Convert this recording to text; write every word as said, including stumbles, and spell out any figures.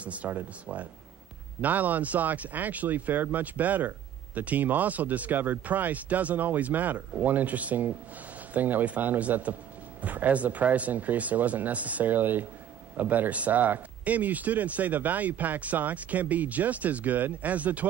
And started to sweat. Nylon socks actually fared much better. The team also discovered price doesn't always matter. One interesting thing that we found was that the, as the price increased, there wasn't necessarily a better sock. M U students say the Value Pack socks can be just as good as the twelve.